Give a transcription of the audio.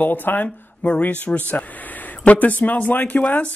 All time, Maurice Roucel. What this smells like, you ask?